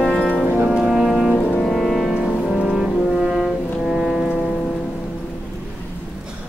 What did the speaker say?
(no speech)